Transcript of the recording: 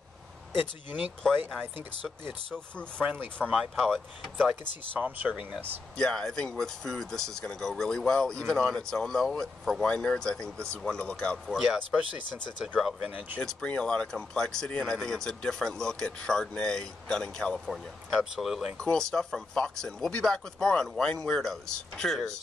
It's a unique play, and I think it's so fruit-friendly for my palate that I could see Somm serving this. Yeah, I think with food, this is going to go really well. Even on its own, though, for wine nerds, I think this is one to look out for. Yeah, especially since it's a drought vintage. It's bringing a lot of complexity, and I think it's a different look at Chardonnay done in California. Absolutely. Cool stuff from Foxon. We'll be back with more on Wine Weirdos. Cheers. Cheers.